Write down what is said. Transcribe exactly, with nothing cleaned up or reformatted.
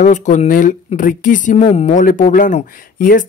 Con el riquísimo mole poblano. Y este